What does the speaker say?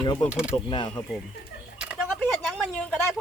เดี๋ยวเบิ่งคนตกน้ำครับผม เจ้าก็ไปเห็ดหยังมันยืงก็ได้.